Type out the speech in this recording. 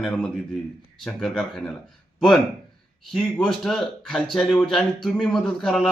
मध्ये शंकर कारखान्याला. पण ही गोष्ट खालच्या लेवलची आणि तुम्ही मदत करायला.